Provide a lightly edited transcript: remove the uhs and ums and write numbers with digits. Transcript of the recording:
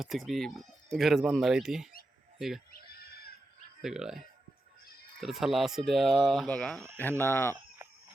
ती घरच बांधणार आहे ती. हे का सगळं आहे. तर चला, असू द्या. बघा ह्यांना.